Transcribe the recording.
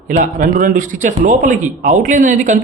ఇలా రెండు రెండు స్టిచెస్ లోపలికి అవుట్లైన్ అనేది.